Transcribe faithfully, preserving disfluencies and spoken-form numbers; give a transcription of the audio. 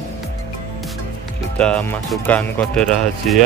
Kita masukkan kode rahasia.